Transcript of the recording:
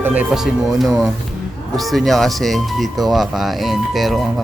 May pasimuno. Gusto niya kasi dito kakain. Pero ang